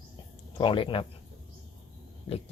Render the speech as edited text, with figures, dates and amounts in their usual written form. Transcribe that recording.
ฟองเล็กนะครับ เล็ก